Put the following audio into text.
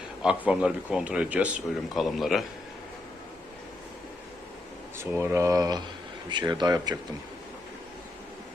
Akvaryumları bir kontrol edeceğiz. Ölüm kalımları. Sonra bir şeyler daha yapacaktım.